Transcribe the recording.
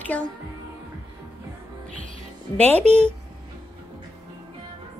Baby.